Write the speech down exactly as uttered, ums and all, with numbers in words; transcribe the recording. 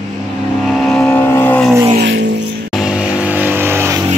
(no speech)